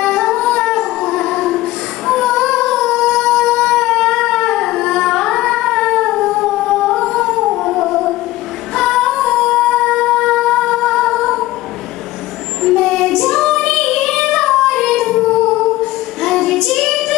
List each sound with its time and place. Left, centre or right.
0.0 s music: centre
2.0 s child singing: centre
3.5 s a sound: centre
8.7 s female singing: centre
12.6 s child singing: centre
15.3 s female singing: centre